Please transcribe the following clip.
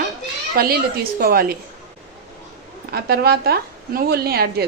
పల్లీలు తీసుకోవాలి. ఆ తర్వాత నువ్వుల్ని యాడ్.